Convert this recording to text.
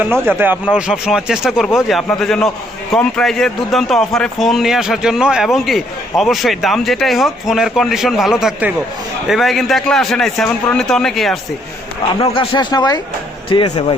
জন্য, যাতে আপনারাও সবসময় চেষ্টা করব যে আপনাদের জন্য কম প্রাইজে দুর্দান্ত অফারে ফোন নিয়ে আসার জন্য, এবং কি অবশ্যই দাম যেটাই হোক ফোনের কন্ডিশন ভালো থাকতে হইব। এ ভাই কিন্তু একলা আসে নাই, 7 প্রো নিতে অনেকেই আসছে। আপনার কাজ শেষ না ভাই? ঠিক আছে ভাই।